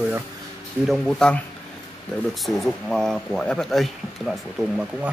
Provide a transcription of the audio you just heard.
Rồi ghi đông vô tăng đều được sử dụng của FSA, một cái loại phụ tùng mà cũng.